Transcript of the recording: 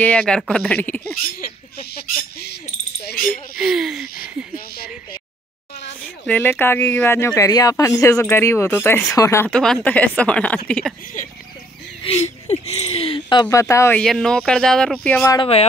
है या घर को धनी। ले ले काकी की बात जो करी, अपन जैसो गरीब हो तो ऐसा बना तो, अपन तो ऐसा बना दिया। अब बताओ ये नौकर ज्यादा रुपया बाढ़ भया।